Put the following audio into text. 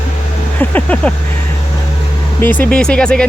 Busy-busy kasi.